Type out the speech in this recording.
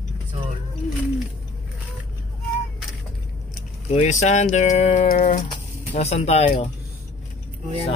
Sol. Kuya Sander! Nasaan tayo?